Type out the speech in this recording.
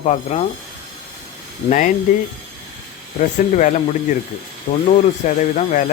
பார்க்குறோம். 90% வேலை முடிஞ்சிருக்கு. 90% வேலை.